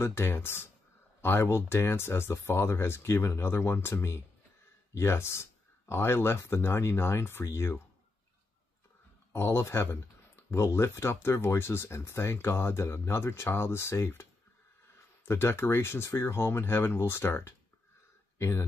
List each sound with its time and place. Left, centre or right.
0.0 s speech: left
9.3 s speech: left
15.2 s speech: left